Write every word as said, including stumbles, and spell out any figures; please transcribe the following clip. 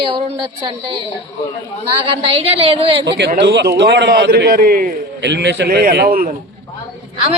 ఎవరు ఉండొచ్చు అంటే నాకు అంత ఐడియా లేదు. ఓకే, దువ్వ- దువ్వాడ మాధురి గారి ఎలిమినేషన్ ప్లే ఎలా ఉందండి? ఆమె.